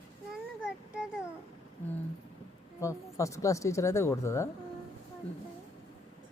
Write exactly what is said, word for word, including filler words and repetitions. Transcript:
నన్ను కొట్టదు. First class teacher అయితే కొడుతుందా? కొట్టదు.